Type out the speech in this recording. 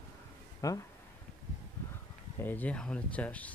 হ্যাঁ, এই যে আমাদের চার্চ।